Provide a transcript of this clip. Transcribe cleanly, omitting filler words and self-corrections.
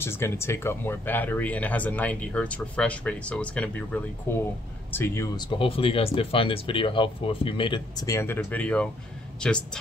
Is going to take up more battery, and it has a 90 hertz refresh rate, so it's going to be really cool to use. But hopefully you guys did find this video helpful. If you made it to the end of the video, just